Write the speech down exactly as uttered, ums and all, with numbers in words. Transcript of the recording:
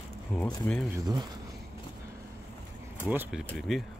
Вот, имеем в виду. Господи, прими.